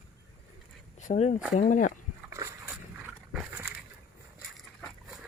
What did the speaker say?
สาวเรื่องเสียงมาแล้ว